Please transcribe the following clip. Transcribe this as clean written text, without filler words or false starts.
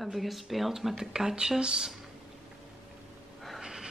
We hebben gespeeld met de katjes.